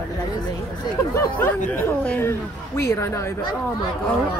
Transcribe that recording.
Weird, I know, but oh my god.